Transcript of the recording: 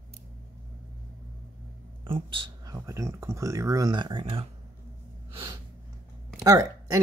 Oops, hope I didn't completely ruin that right now. All right.